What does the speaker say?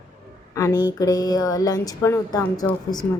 आणि इकडे लंच पण होतं आमच्या ऑफिसमध्ये.